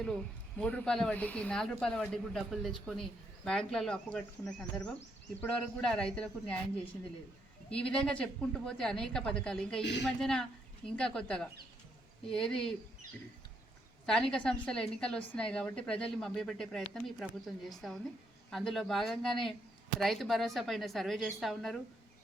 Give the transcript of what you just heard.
3 రూపాయల వడ్డీకి, 4 రూపాయల వడ్డీకి కూడా డబ్బులు తెచ్చుకొని బ్యాంకులలో అప్పు కట్టుకున్న సందర్భం ఇప్పటివరకు కూడా రైతులకు న్యాయం చేసింది లేదు. ఈ విధంగా చెప్పుకుంటూ పోతే అనేక పథకాలు. ఇంకా ఈ మధ్యన ఇంకా కొత్తగా ఏది స్థానిక సంస్థల ఎన్నికలు వస్తున్నాయి కాబట్టి ప్రజల్ని మభ్యపెట్టే ప్రయత్నం ఈ ప్రభుత్వం చేస్తూ ఉంది. అందులో భాగంగానే రైతు భరోసా పైన సర్వే చేస్తూ ఉన్నారు.